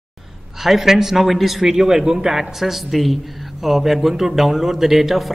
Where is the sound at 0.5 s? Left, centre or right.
Centre.